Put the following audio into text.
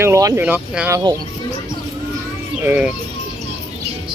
ยังร้อนอยู่เนาะนะครับผม เออ